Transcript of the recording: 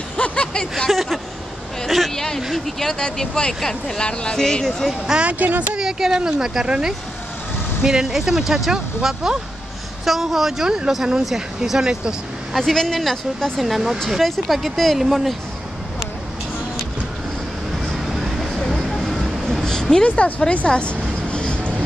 Exacto. Pero sí, ya ni siquiera te da tiempo de cancelarla. Sí. Ah, que no sabía que eran los macarrones. Miren, este muchacho guapo, Son Ho Jun, los anuncia y son estos. Así venden las frutas en la noche. Trae ese paquete de limones. Mira estas fresas.